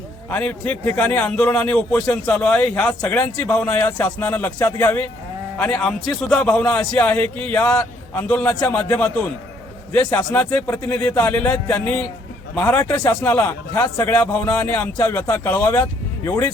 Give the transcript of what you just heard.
आणि ठिकठिकाणी आंदोलन आणि उपोषण चालू आहे. ह्या सगळ्यांची भावना या शासनानं लक्षात घ्यावी आणि आमची सुद्धा भावना अशी आहे की या आंदोलनाच्या माध्यमातून जे शासनाचे प्रतिनिधी इथं आलेले आहेत, त्यांनी महाराष्ट्र शासनाला ह्या सगळ्या भावना आणि आमच्या व्यथा कळवाव्यात एवढीच.